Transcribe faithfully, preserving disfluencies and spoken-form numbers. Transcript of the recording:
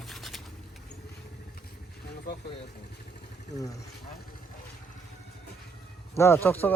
না, চকচক।